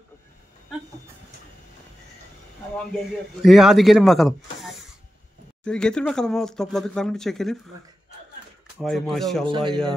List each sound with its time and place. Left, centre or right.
3.4 s speech: centre
8.7 s speech: centre
9.5 s speech: centre